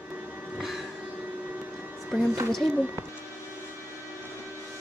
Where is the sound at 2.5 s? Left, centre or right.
Centre.